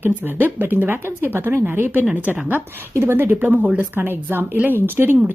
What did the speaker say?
Vacancy வருது. But இந்த வேகன்சியை பார்த்தோன்னே நிறைய பேர் நினைச்சிட்டாங்க, இது வந்து டிப்ளமோ ஹோல்டர்ஸ்க்கான எக்ஸாம், இல்லை இன்ஜினியரிங்.